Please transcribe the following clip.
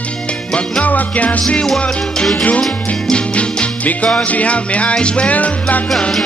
But now I can't see what to do, because he have my eyes well blackened.